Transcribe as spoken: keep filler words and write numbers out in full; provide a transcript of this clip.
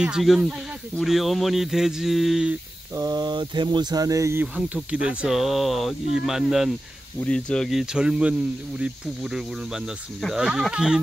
지금 우리 어머니 대지 어, 대모산의 이 황토길에서 이 만난 우리 저기 젊은 우리 부부를 오늘 만났습니다. 아주 긴.